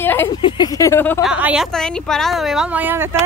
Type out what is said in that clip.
Allá está Denny parado, ve, vamos allá donde está.